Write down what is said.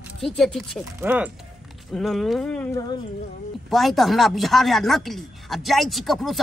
ठीक छै ठीक छै। हाँ। पाइ तऽ हमरा बुझा रहल नकली, आ जाइ छी ककरो से।